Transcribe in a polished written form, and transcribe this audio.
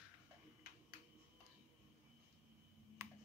(no speech)